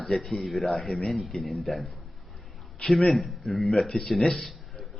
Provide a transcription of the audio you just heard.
Hazreti İbrahim'in dininden. Kimin ümmetisiniz?